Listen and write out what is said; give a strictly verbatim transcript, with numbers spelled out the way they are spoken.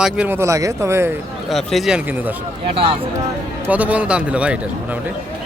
লাগবের মতো লাগে, তবে ফ্রিজিয়ান কিন্তু দর্শক। এটা আছে। কত পর্যন্ত দাম দিল ভাই এটার মোটামুটি?